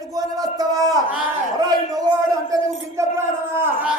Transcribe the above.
వస్తావా? పరాయి మగవాడు అంటే నువ్వు గింత ప్రాణమా?